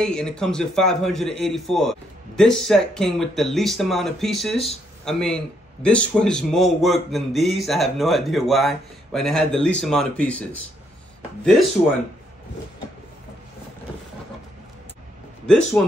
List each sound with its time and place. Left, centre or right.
0.0 s speech: centre
15.4 s speech: centre